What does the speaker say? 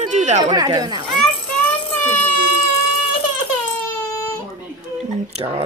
Do that one again. Doing that one. Oh, God.